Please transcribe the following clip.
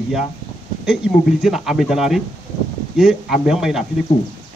Ya e immobilisé na ame dana ɖe ye amea ma yina afi ɖe kpo.